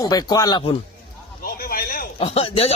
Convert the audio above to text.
ไปก้อนละพุ่น รอไม่ไหวแล้ว เดี๋ยว